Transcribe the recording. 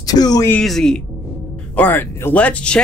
Too easy. Alright, let's check.